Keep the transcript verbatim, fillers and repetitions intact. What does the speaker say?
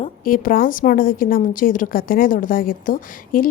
ಈ ಪ್ರಾನ್ಸ್ ಮಾಡೋದಕ್ಕಿಂತ ಮುಂಚೆ ಇದ್ರ ಕಥೆನೇ ದೊಡ್ಡದಾಗಿತ್ತು. ಇಲ್ಲಿ.